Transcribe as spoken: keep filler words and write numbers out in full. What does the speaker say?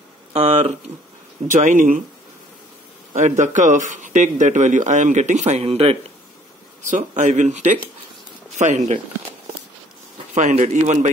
are joining at the curve, take that value. I am getting five hundred. So I will take five hundred. five hundred E one by.